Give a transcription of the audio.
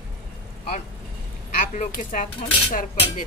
और आप लोग के साथ हम सर्व कर देते।